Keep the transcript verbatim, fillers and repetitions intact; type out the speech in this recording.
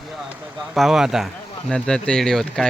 पाहू आता नंतर ते व्हिडिओत काय.